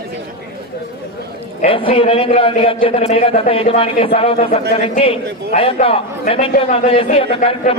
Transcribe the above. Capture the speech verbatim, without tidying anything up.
SV Ravindra Reddy గారి చేతుల మీదుగా జత యజమానికి సెలవుతో సత్కరించి ఆ యొక్క మెమెంటోను అందజేసి ఈ యొక్క కార్యక్రమం.